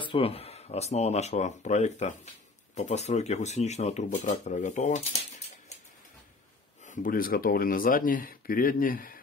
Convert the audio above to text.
Основа нашего проекта по постройке гусеничного турботрактора готова. Были изготовлены задние, передние.